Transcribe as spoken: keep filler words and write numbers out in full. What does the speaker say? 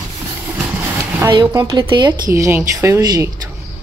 Aí eu completei aqui, gente, foi o jeito.